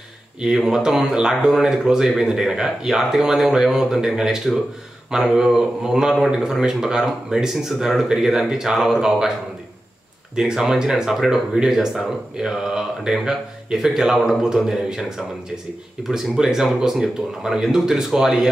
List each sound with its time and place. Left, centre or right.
0.4 s speech: centre
10.3 s speech: centre